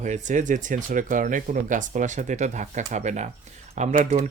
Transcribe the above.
হয়েছে যে সেন্সরের কারণে কোনো গাছপালার সাথে এটা ধাক্কা খাবে না। আমরা ড্রোন।